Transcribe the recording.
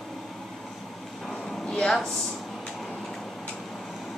Yes.